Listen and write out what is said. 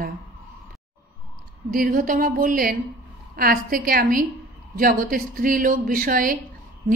দীর্ঘতমা বললেন, আজ থেকে আমি জগতে স্ত্রীলোক বিষয়ে।